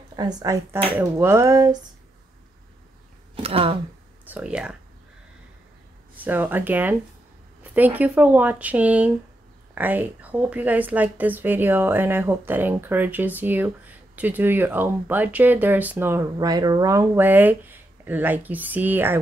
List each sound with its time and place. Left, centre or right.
0.4 s speech: centre
3.4 s speech: right
4.3 s speech: centre
6.1 s speech: centre